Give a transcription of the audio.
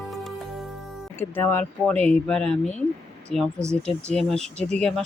দেওয়ার পরে এবার আমি যে অপোজিটের যে আমার যেদিকে আমার।